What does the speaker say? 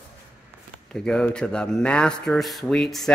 To go to the master suite.